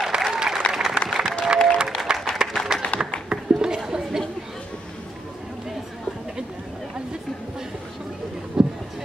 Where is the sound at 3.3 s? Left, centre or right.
Right.